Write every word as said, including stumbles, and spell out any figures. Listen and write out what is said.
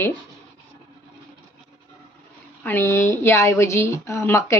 आणि याऐवजी मक्या.